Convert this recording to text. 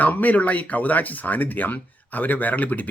നമ്മിലുള്ള ഈ കൗദാശ സാന്നിധ്യം അവരെ വിരൽ പിടിപ്പിക്കും.